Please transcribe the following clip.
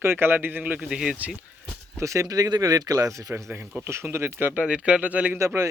করে কালার ডিজাইনগুলো একটু দেখিয়ে দিচ্ছি। তো সেমটাতে কিন্তু একটা রেড কালার আছে ফ্রেন্ডস, দেখেন কত সুন্দর রেড কালারটা। রেড কালারটা চাইলে কিন্তু আপনারা